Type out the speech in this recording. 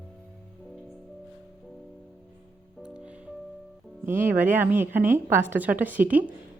নিয়ে এবারে আমি এখানে 5টা 6টা সিটি